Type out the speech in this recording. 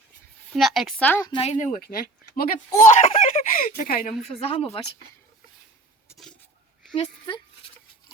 Na eksa, na jeden łyk, nie? Mogę. O! Czekaj, no muszę zahamować. Niestety.